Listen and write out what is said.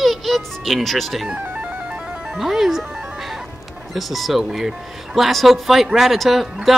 It's interesting. Why is... This is so weird. Last hope fight Rattata.